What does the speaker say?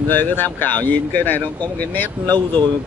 Người cứ tham khảo nhìn cây này nó có một cái nét lâu rồi.